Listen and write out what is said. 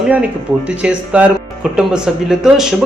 సమయానికి పూర్తి చేస్తారు. కుటుంబ సభ్యులతో శుభ